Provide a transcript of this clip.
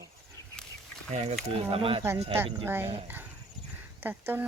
แห้งก็คือสามารถ ลุงขวัญ ใช้เป็นยึด ตัดไว้ ได้ ตัดต้น